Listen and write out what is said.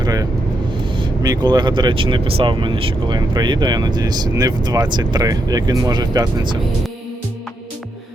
Мій колега, до речі, не писав мені, що коли він приїде. Я надіюсь, не в 23, як він може в п'ятницю.